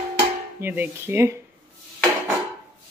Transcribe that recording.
ये देखिए।